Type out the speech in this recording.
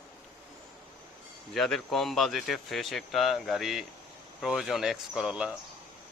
যাদের কম বাজেটে ফ্রেশ একটা গাড়ি প্রয়োজন, এক্স করোলা।